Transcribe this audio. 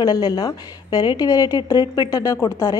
ಗಳಲ್ಲೆಲ್ಲ variety variety ಟ್ರೀಟ್ಮೆಂಟನ್ನು ಕೊಡ್ತಾರೆ.